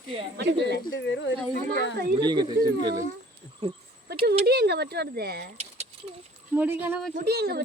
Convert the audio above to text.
முடி எங்க தைச்சுன்னு கேளு. பட்டு முடி எங்க பட்டு வருது? முடி எங்க?